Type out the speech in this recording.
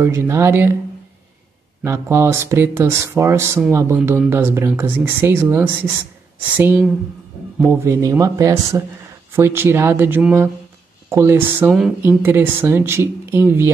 Extraordinária, na qual as pretas forçam o abandono das brancas em 6 lances, sem mover nenhuma peça, foi tirada de uma coleção interessante enviada.